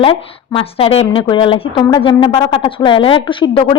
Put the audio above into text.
মাছটারে এমনি করে লাইছি। তোমরা যেমনে পারো কাটা ছুলাই একটু সিদ্ধ করে।